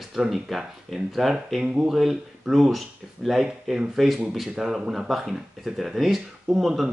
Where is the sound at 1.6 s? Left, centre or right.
Centre.